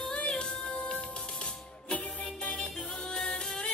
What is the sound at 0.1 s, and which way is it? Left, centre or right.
Music, left.